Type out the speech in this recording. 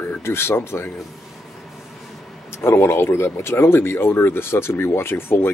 Or do something. And I don't want to alter that much. I don't think the owner of the set's going to be watching full-length.